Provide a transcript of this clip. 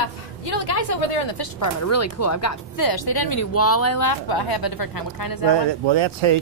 You know, the guys over there in the fish department are really cool. I've got fish. They didn't have any walleye left, but I have a different kind. What kind is that one? Well, that's hake.